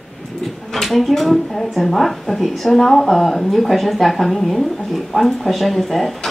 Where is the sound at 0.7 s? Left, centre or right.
Centre.